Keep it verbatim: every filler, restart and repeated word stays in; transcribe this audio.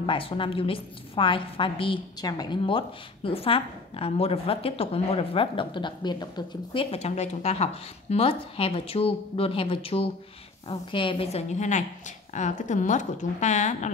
Bài số năm, Unit năm, năm bê, trang bảy mươi mốt, ngữ pháp uh, modal verb, tiếp tục với modal verb, động từ đặc biệt, động từ khiếm khuyết, và trong đây chúng ta học must have to, don't have to. Ok, bây giờ như thế này, à, cái từ must của chúng ta nó.